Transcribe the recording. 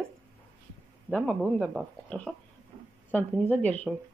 Дам обоим добавку, хорошо? Санта, не задерживай.